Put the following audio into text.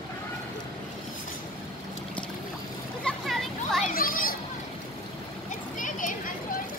Because I'm having fun. It's fair game. I'm throwing.